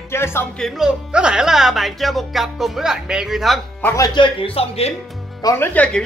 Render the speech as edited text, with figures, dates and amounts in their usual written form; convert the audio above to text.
Chơi song kiếm luôn. Có thể là bạn chơi một cặp cùng với bạn bè người thân, hoặc là chơi kiểu song kiếm. Còn nếu chơi kiểu